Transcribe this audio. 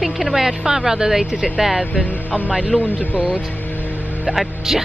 Think in a way I'd far rather they did it there than on my Launder board that I just